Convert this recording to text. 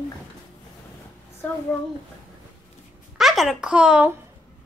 So wrong. I got a call.